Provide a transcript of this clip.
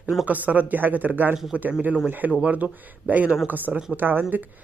المكسرات دي حاجة ترجع لك، ممكن تعملي لهم الحلو برده باي نوع مكسرات متاح عندك.